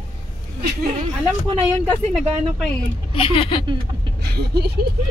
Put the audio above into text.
Alam ko na yun kasi nag-ano ka eh.